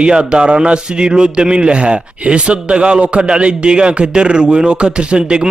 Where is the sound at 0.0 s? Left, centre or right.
Right.